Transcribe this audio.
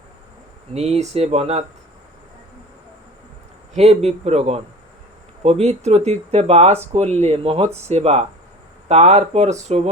নিষেবনাৎ। হে বিপ্রগণ, পবিত্র তীর্থে বাস করলে মহৎ সেবা, তারপর শ্রবণ।